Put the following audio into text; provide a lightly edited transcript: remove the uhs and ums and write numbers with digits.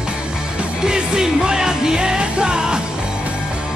Ti si moja dijeta.